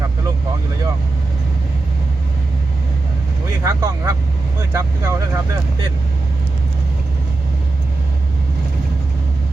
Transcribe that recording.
ครับไปลงของอยู่ระยอง โอ้ยขากล้องครับมือจับคือเราเด้อครับเด้อเต้น